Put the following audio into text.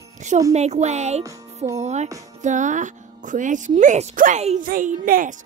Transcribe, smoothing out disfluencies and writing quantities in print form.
So make way for the Christmas craziness.